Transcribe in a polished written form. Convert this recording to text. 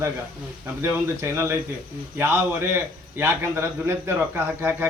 ನಮ್ಮದೇ ಒಂದು ಚಾನಲ್ ಐತಿ. ಯಾವ ವರೆ ಯಾಕಂದ್ರ ದುನಿಯತ್ತೆ ರೊಕ್ಕ ಹಾಕಿ ಹಾಕಿ.